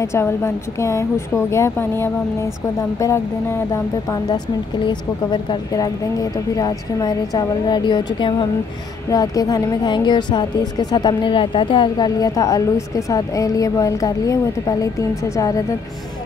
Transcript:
चावल बन चुके हैं, खुश्क हो गया है पानी। अब हमने इसको दम पे रख देना है। दम पे 5-10 मिनट के लिए इसको कवर करके रख देंगे। तो फिर आज के हमारे चावल रेडी हो चुके हैं। अब हम रात के खाने में खाएंगे और साथ ही इसके साथ हमने रायता तैयार कर लिया था। आलू इसके साथ लिए बॉयल कर लिए हुए थे पहले 3 से 4 अदद।